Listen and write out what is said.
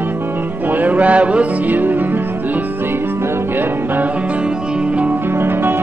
Where I was used to see snow-capped mountains.